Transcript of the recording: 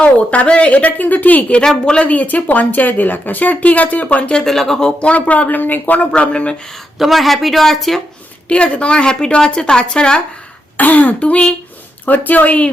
ও তবে এটা কিন্তু ঠিক, এটা বলে দিয়েছে পঞ্চায়েত এলাকা, সে ঠিক আছে, পঞ্চায়েত এলাকা হোক, কোনো প্রবলেম নেই, কোনো প্রবলেম নেই। তোমার হ্যাপিডো আছে, ঠিক আছে, তোমার হ্যাপিডো আছে। তাছাড়া তুমি হচ্ছে ওই